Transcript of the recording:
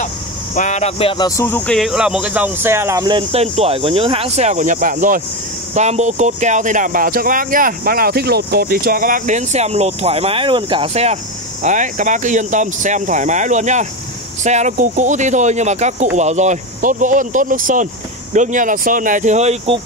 Và đặc biệt là Suzuki cũng là một cái dòng xe làm lên tên tuổi của những hãng xe của Nhật Bản rồi. Toàn bộ cột keo thì đảm bảo cho các bác nhá. Bác nào thích lột cột thì cho các bác đến xem lột thoải mái luôn cả xe. Đấy, các bác cứ yên tâm xem thoải mái luôn nhá. Xe nó cũ cũ tí thôi nhưng mà các cụ bảo rồi, tốt gỗ hơn tốt nước sơn. Đương nhiên là sơn này thì hơi cũ.